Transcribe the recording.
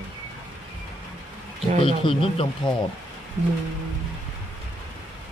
ពេលឃើញខ្ញុំចាំថត។ មួយ។